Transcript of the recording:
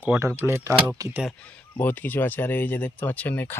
Quarter plate আরও কিতে বহুত কিছু আছে। আর এই যে দেখতে পাচ্ছেন।